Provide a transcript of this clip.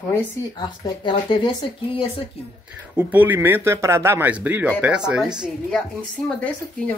Com esse aspecto, ela teve esse aqui e esse aqui. O polimento é para dar mais brilho à peça, é isso? Brilho. E em cima desse aqui,